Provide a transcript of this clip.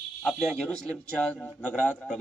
आपल्या येरुसलेमच्या नगरात.